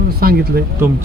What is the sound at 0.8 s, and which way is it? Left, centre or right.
Speech, centre.